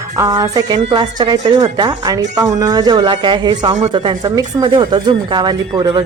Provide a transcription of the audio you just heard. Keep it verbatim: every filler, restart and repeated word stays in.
Second क्लासच्या काहीतरी होत्या आणि पाहुणं जेवला काय हे सॉन्ग होतं त्यांचं, मिक्समध्ये होतं, झुमकावाली पोरं वगैरे.